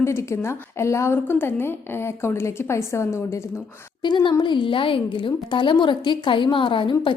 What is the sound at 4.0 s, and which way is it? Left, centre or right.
Speech, left.